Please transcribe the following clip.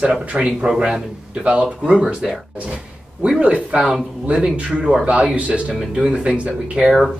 Set up a training program and developed groomers there. We really found living true to our value system and doing the things that we care.